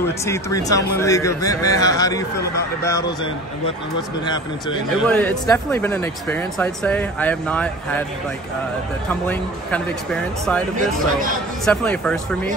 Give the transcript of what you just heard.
A T3 Tumbling League event, man. How do you feel about the battles and what's been happening today? It's definitely been an experience, I'd say. I have not had like the tumbling kind of experience side of this, so it's definitely a first for me.